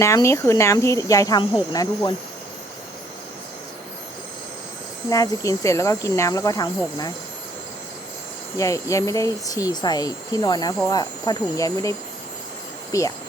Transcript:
น้ำนี้คือน้ำที่ยายทำหกนะทุกคน น่าจะกินเสร็จแล้วก็กินน้ำแล้วก็ทำหกนะ ยายไม่ได้ฉี่ใส่ที่นอนนะ เพราะว่าผ้าถุงยายไม่ได้เปียก